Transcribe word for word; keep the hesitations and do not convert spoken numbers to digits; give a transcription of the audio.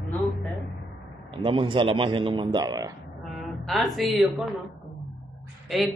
No, usted. Andamos en Salamá haciendo un mandado, ¿verdad? Ah, ah, sí, yo conozco. Eh,